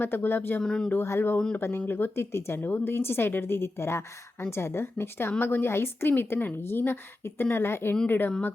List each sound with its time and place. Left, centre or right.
0.0 s speech: left
0.6 s speech: centre
1.0 s speech: left